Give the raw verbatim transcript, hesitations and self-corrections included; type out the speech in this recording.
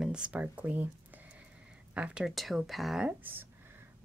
And sparkly. After Topaz,